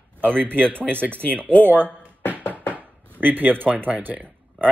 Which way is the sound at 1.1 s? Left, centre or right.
Left.